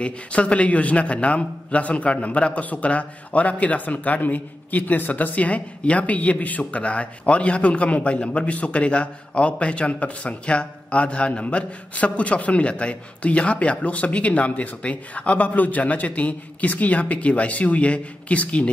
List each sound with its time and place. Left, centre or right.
0.0 s a man's voice: left